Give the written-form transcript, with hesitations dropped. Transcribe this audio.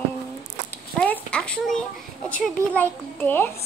But it's actually, it should be like this.